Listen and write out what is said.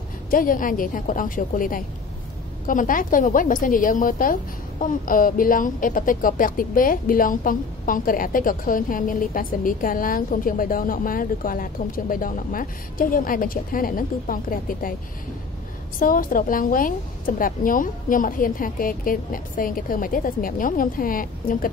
ចឹងយើងអាចនិយាយថាគាត់ angiocolite ដែរ។ ក៏ប៉ុន្តែផ្ទុយមកវិញបើសិនជាយើងមើលទៅ bilan hépatique ក៏ perturbé bilan pancréatique ក៏ឃើញថាមាន lipasémie កើនឡើងធំជាង3ដង normal ឬក៏ ALAT ធំជាង3ដង normal ចឹងយើងអាចបញ្ជាក់ថាអ្នកហ្នឹងគឺ pancréatite ដែរ។ So សរុបឡើងវិញសម្រាប់ខ្ញុំខ្ញុំអត់ហ៊ានថាគេអ្នកផ្សេងគេធ្វើមិនទេតែសម្រាប់ខ្ញុំខ្ញុំថាខ្ញុំគិត។